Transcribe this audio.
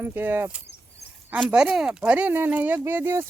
કે આમ ભરીને અને એક બે દિવસ.